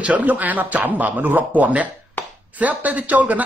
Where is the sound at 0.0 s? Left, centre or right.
Right.